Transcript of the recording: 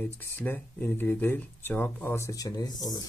Etkisiyle ilgili değil. Cevap A seçeneği olur.